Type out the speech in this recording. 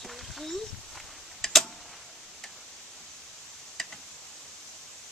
Gigi.